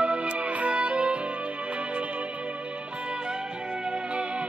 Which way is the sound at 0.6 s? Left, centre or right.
Right.